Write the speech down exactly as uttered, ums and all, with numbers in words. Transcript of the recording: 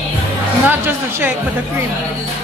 Not just the shake, but the cream.